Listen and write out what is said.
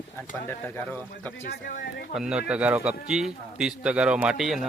અને 15 તગારો કપચી છે. 15 તગારો કપચી, 30 તગારો માટી અને.